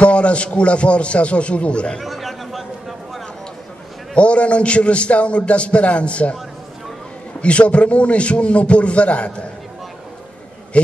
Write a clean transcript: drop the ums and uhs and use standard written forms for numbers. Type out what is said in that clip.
Ancora scula forza a so sudura. Ora non ci ristau nudda speranza, i so prumuni sunnu purvirata.